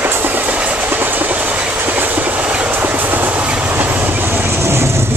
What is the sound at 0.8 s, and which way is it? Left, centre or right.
Train, right.